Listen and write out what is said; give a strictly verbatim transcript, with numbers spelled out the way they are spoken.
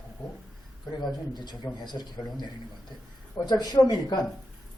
보고 그래가지고 이제 적용해서 이렇게 결론 내리는 건데 어차피 시험이니까.